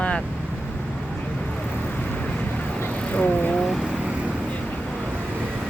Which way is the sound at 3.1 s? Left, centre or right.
Left.